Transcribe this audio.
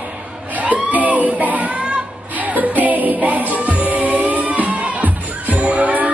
The payback, the payback.